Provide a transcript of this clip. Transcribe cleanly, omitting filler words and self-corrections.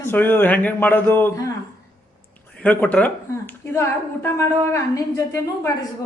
So ಇದು ಹೆಂಗೆ ಹೆಂಗೆ ಮಾಡೋದು ಹೇಳ್ಕೊಟ್ರ. ಇದು ಊಟ ಮಾಡುವಾಗ ಅನ್ನಿನ ಜೊತೆನೂ ಬಾಡಿಸ್ಬೋದು.